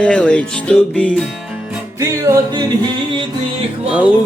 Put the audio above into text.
Велич тобі, Ти один гідний хвалу.